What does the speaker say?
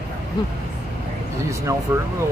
He's known for